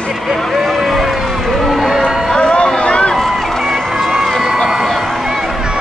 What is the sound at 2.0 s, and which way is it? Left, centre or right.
Music, left.